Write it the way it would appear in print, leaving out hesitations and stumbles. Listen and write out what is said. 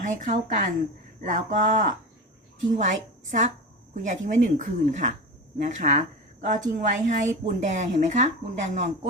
ให้เข้ากัน แล้วก็ ทิ้งไว้สักคุณยายทิ้งไว้1 คืนค่ะนะคะ ก็ทิ้งไว้ให้ปูนแดงเห็นไหมคะปูนแดงนอนก้น